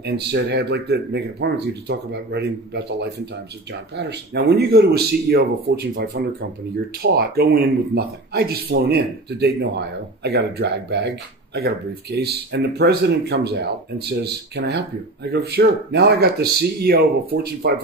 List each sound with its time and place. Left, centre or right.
0.0 s speech: right